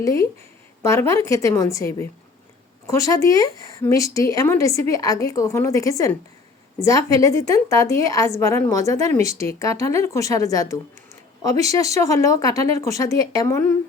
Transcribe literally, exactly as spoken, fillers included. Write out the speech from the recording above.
বারবার খেতে মন চাইবে। খোসা দিয়ে মিষ্টি এমন রেসিপি আগে কখনো দেখেছেন? যা ফেলে দিতেন তা দিয়ে আজ বানান মজাদার মিষ্টি, কাঁঠালের খোসার জাদু। অবিশ্বাস্য হলেও কাঁঠালের খোসা দিয়ে এমন।